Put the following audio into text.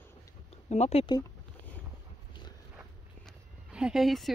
Vi må ha Pippi. Hei.